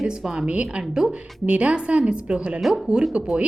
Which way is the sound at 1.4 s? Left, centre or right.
Right.